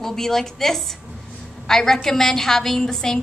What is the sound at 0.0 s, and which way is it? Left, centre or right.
A woman's voice, centre.